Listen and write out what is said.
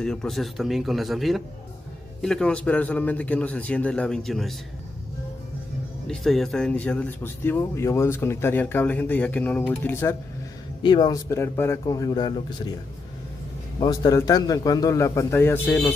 Dio el proceso también con la Zanfir. Y lo que vamos a esperar es solamente que nos encienda la 21S. Listo, ya está iniciando el dispositivo. Yo voy a desconectar ya el cable, gente, ya que no lo voy a utilizar. Y vamos a esperar para configurar lo que sería. Vamos a estar al tanto en cuando la pantalla se nos